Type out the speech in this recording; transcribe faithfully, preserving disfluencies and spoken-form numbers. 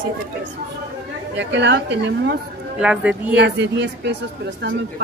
siete pesos. De aquel lado tenemos las de diez. Las de diez pesos, pero están muy